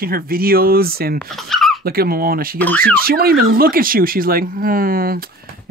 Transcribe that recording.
Her videos, and look at Moana. She won't even look at you. She's like, hmm.